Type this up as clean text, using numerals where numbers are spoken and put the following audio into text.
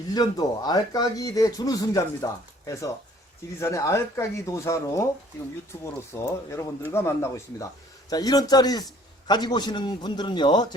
1년도 알까기 대 준우승자입니다. 해서 지리산의 알까기 도사로 지금 유튜버로서 여러분들과 만나고 있습니다. 자, 1원짜리 가지고 오시는 분들은요.